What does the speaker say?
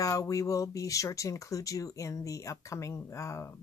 we will be sure to include you in the upcoming